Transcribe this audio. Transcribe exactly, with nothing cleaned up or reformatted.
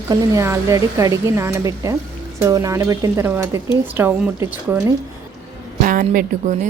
ముక్కల్ని నేను ఆల్రెడీ కడిగి నానబెట్టా. సో నానబెట్టిన తర్వాతకి స్టవ్ ముట్టించుకొని ప్యాన్ పెట్టుకొని.